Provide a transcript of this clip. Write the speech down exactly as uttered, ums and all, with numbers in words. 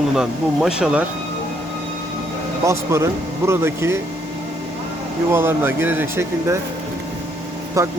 Bulunan bu maşalar busbarın buradaki yuvalarına girecek şekilde takmış.